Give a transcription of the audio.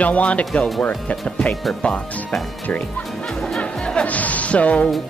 Don't want to go work at the paper box factory. So